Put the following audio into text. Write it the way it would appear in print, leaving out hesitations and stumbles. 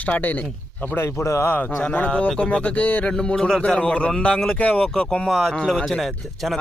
Start అయినాయి. అప్పుడే ఇప్పుడు చాలా మనకు ఒక మొక్కకి 2-3 చూడండి సార్, ఒక 2 అంగులకే ఒక కొమ్మ అట్లా వచ్చినాయి. చాలా.